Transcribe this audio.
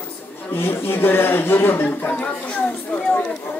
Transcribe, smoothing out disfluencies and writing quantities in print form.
И Игоря Еременко.